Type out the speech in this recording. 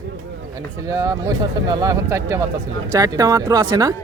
এনেছিলাম মহিষ আছে মেলা, এখন চারটা বাচ্চা ছিল। চারটা মাত্র আছে না?